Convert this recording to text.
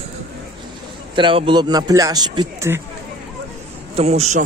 Треба було б на пляж піти. Тому що.